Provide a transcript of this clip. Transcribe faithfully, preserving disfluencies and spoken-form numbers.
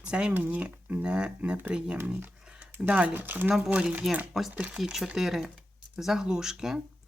Цей мені не неприємний. Далі в наборі є ось такі чотири заглушки.